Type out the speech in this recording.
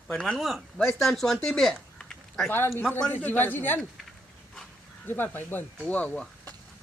ભણવાનું હે? બસ તાન શાંતિ બે. મારા મિત્ર જે જીવાજી રહ્યા ને, જે મારા ભાઈબંધ. હોવા હોવા.